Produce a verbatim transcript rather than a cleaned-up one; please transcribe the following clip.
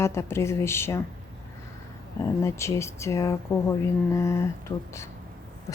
Та прізвище, на честь кого він тут.